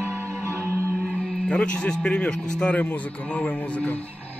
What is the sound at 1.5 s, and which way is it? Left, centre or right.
A man's voice, centre.